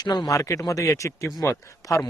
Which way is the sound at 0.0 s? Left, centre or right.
Left.